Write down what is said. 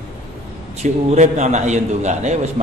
Jek urip anake ya ndongakne, wis.